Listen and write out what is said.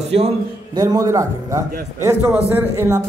Del modelaje, ¿verdad? Esto va a ser en la